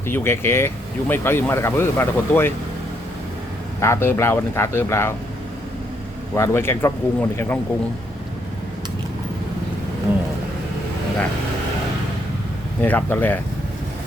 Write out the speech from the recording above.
ที่อยู่แก่ๆอยู่ไม่ไกลมาจากกับมาจากคนต้วย ตาเติมเราวันนี้ตาเติมเรา ว่าด้วยแกงส้มกุ้งวันนี้แกงส้มกุ้ง นะ นี่ครับตอนแรก